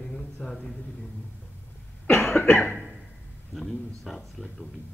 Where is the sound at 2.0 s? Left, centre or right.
Left.